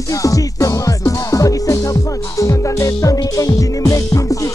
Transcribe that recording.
Sisitshise man. Faka i-center phansi, ngangale sound i-engine imagine.